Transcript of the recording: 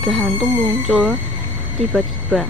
Hantu muncul tiba-tiba.